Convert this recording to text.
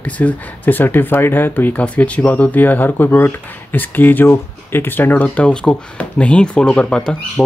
से सर्टिफाइड है, तो ये काफ़ी अच्छी बात होती है। हर कोई प्रोडक्ट इसकी जो एक स्टैंडर्ड होता है उसको नहीं फॉलो कर पाता।